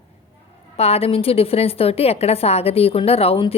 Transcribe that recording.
పాదం inch difference తోటి ఎక్కడ సాగతీయకుండా రౌండ్.